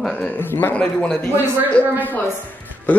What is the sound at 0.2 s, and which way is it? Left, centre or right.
Speech, left.